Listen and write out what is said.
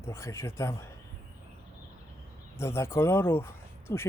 Trochę się tam doda kolorów. Tu się